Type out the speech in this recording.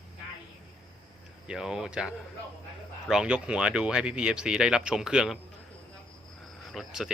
เดี๋ยวจะ ลองยกหัวดูให้พี่ๆ FC ได้รับชมเครื่องครับ รถสเต